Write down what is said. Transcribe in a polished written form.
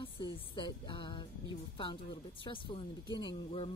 Classes that you found a little bit stressful in the beginning were